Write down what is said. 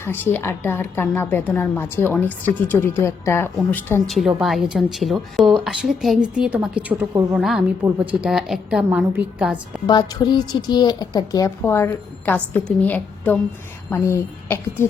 হাসি, আড্ডা আর কান্না বেদনার মাঝে অনেক স্মৃতি জড়িত একটা অনুষ্ঠান ছিল বা আয়োজন ছিল। তো আসলে thanks দিয়ে তোমাকে ছোট করব না, আমি বলবো যেটা একটা মানবিক কাজ বা ছড়িয়ে ছিটিয়ে একটা গ্যাপ হওয়ার কাজকে তুমি একদম মানে একত্রিত।